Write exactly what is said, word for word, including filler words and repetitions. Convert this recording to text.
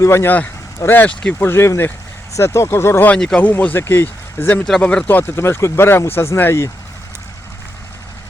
Рештків поживних, це також органіка, гумус, який землю треба вертати, то ми ж як беремося з неї.